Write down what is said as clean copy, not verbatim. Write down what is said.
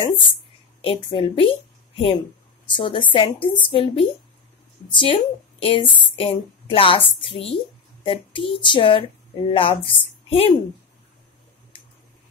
It will be him. So the sentence will be, Jim is in class 3. The teacher loves him.